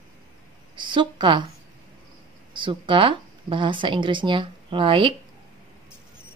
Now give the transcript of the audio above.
Suka. Suka bahasa Inggrisnya like.